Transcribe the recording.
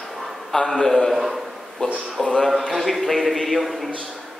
And well, over there, can we play the video, please?